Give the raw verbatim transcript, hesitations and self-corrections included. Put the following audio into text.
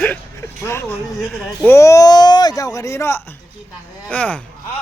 เพื่อมันโอนอีกก็ได้ โอ้ยเจ้าก็ดีเนาะ เออ